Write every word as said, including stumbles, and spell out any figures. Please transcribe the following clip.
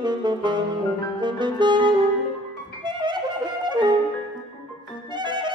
(no speech)